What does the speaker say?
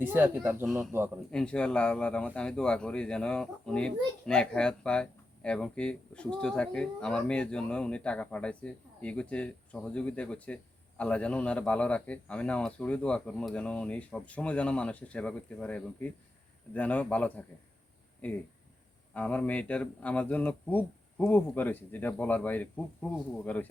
দিছে আর কি, তার জন্য দোয়া করেন। ইনশাআল্লাহ, আল্লাহর রহমতে আমি দোয়া করি যেন উনি নেক হায়াত পায় এবং কি সুস্থ থাকে। আমার মেয়ের জন্য উনি টাকা পাঠাইছে, ইয়ে করছে, সহযোগিতা করছে, আল্লাহ যেন ওনার ভালো রাখে। আমি নামাজ পড়ে দোয়া করবো যেন উনি সবসময় যেন মানুষের সেবা করতে পারে এবং কি যেন ভালো থাকে। এই আমার মেয়েটার আমার জন্য খুব খুব উপকার হয়েছে, যেটা বলার বাইরে খুব খুব উপকার হয়েছে।